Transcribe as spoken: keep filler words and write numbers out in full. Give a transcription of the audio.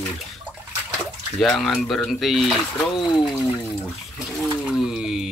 Jangan berhenti terus. Wih.